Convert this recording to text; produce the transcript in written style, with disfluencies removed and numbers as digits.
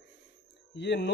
ये।